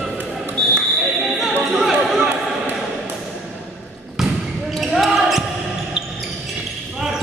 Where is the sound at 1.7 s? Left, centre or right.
Centre.